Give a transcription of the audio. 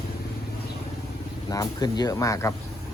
น้ำขึ้นเยอะมากครับ